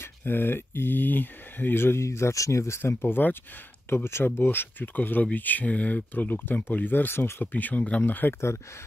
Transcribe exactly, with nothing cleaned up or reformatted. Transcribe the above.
I jeżeli zacznie występować, to by trzeba było szybciutko zrobić produktem Polyversum sto pięćdziesiąt gram na hektar.